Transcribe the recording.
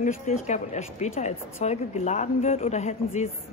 Gespräch gab und er später als Zeuge geladen wird, oder hätten Sie es